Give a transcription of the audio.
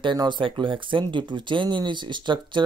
Or cyclohexane due to change in its structure.